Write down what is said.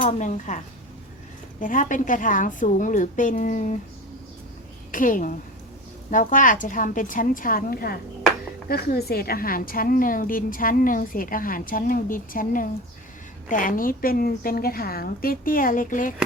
อบหนึ่งค่ะ แต่ถ้าเป็นกระถางสูงหรือเป็น เข่ง เราก็อาจจะทำเป็นชั้นๆค่ะ ก็คือเศษอาหารชั้นหนึ่งดินชั้นหนึ่งเศษอาหารชั้นหนึ่งดินชั้นหนึ่ง แต่อันนี้เป็นกระถางเตี้ยๆเล็กๆ